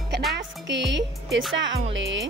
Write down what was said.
ក្តារស្គីភាសាអង់គ្លេស។